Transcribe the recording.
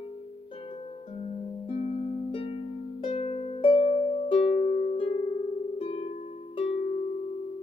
(no speech)